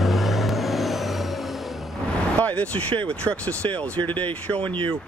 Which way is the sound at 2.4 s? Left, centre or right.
Left.